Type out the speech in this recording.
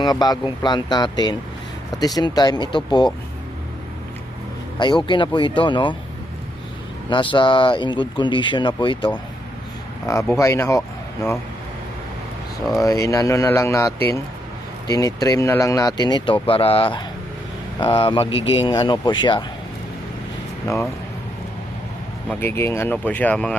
Mga bagong plant natin. At the same time, ito po ay okay na po ito, no? Nasa in good condition na po ito. Buhay na ho, no? So inano na lang natin, tinitrim na lang natin ito para magiging ano po siya, no? Magiging ano po siya, mga